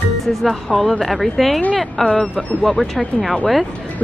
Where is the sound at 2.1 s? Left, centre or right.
Left.